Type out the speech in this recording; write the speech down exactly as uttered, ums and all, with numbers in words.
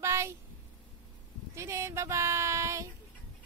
Bye. Jinin, bye-bye.